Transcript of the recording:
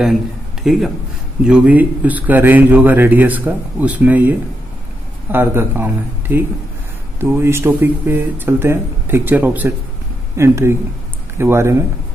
Range, ठीक है, जो भी उसका रेंज होगा रेडियस का, उसमें ये आर का काम है, ठीक है। तो इस टॉपिक पे चलते हैं, fixture offset entry के बारे में।